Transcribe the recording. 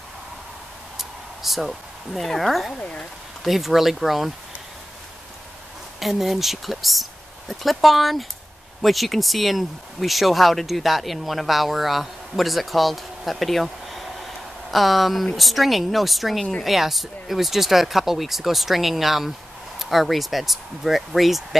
So there. They've really grown. And then she clips the clip on, which you can see, and we show how to do that in one of our, what is it called, that video? Stringing, no, stringing, yes, it was just a couple weeks ago, stringing our raised bed.